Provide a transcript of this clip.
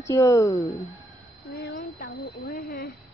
Tsi.